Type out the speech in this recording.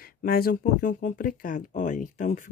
Mas um pouquinho complicado. Olha, então.